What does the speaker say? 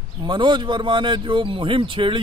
मनोज वर्मा ने जो मुहिम छेड़ी।